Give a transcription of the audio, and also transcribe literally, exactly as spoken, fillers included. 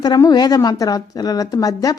వేద మంత్రాల మధ్య.